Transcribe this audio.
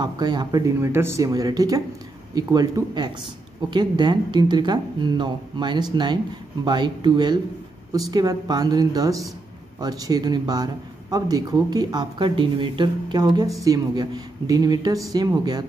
आपका यहाँ पर डिनोमिनेटर सेम हो जा रहा है, ठीक है, equal to x. Okay, then 3 तरीका 9 -9 बाई 12, उसके बाद 5 दूनी 10 और 6 दूनी 12। अब देखो कि आपका डिनोमिनेटर क्या हो गया, सेम हो गया, डिनोमिनेटर सेम हो गया।